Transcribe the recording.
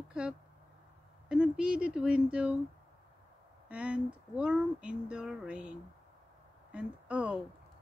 Cup and a beaded window and warm indoor rain. And oh,